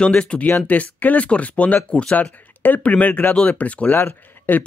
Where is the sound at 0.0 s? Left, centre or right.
Centre.